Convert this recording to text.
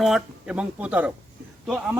এবং প্রতারক। তো।